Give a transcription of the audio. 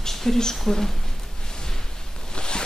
Четыре шкуры.